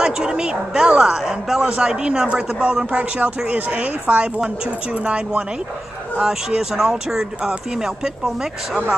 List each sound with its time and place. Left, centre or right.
0.0 s speech: centre
6.1 s speech: centre